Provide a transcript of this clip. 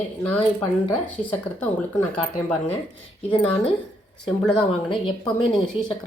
நான் பண்ணுற ஸ்ரீசக்கரத்தை உங்களுக்கு நான் காட்டுறேன் பாருங்கள். இது நான் செம்பில் தான் வாங்கினேன். எப்போவுமே நீங்கள் ஸ்ரீசக்கரம்.